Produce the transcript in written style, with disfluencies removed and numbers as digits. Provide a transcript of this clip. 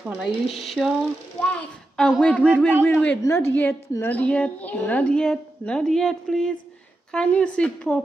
Are you sure? Yes. Wait, wait, wait, wait, wait. Not yet, not yet, not yet, not yet, please. Can you sit properly?